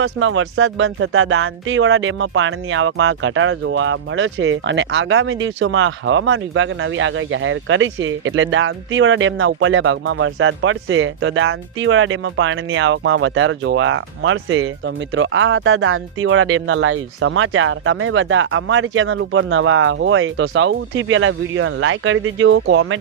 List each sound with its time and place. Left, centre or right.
0.0 s speech: right